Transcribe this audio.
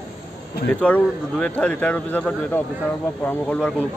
সেইটো আৰু দুই এটা ৰিটায়াৰ্ড অফিচাৰ বা দুই এটা অফিচাৰৰ পৰা পৰামৰ্শ লোৱাৰ কোনো।